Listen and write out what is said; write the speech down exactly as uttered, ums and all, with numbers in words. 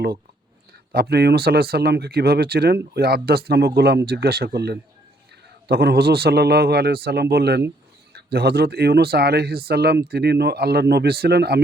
লোক। আপনি ইউনুস আলাইহিস সালামকে কীভাবে চিনেন? ওই আদ্দাস নামক গোলাম জিজ্ঞাসা করলেন। তখন হুজুর সাল্লাল্লাহু আলাইহি সাল্লাম বললেন যে হজরত ইউনুস আলাইহিস সালাম তিনি আল্লাহর নবী ছিলেন, আমি।